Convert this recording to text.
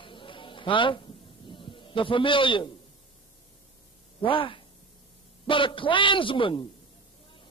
Huh? The familiar. Why? But a Klansman.